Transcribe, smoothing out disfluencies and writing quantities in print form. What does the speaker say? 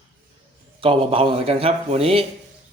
ก็เบาๆหน่อยละกันครับ วันนี้